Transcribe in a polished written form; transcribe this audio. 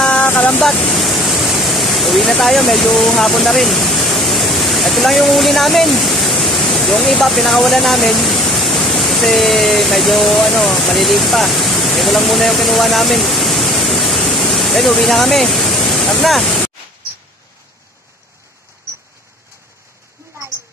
Kalambat. Uwi na tayo, medyo hapon na rin. Ito lang yung huli namin. Yung iba, pinakawala namin. Kasi medyo maliliit pa. Ito lang muna yung kinuha namin. Yan, uwi na kami. Tara na!